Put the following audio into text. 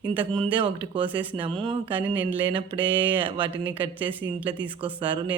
ఇంతకు ముందే ఒకటి కోసేసినాము, కానీ నేను లేనప్పుడే వాటిని కట్ చేసి ఇంట్లో తీసుకొస్తారు. నేను.